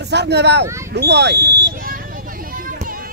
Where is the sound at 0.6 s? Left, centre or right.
Centre.